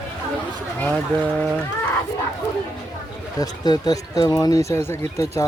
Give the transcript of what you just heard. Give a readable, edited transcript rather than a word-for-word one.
Ada tester-tester ni saya kita.